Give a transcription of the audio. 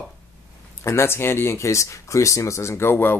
And that's handy in case Clear Seamless doesn't go well.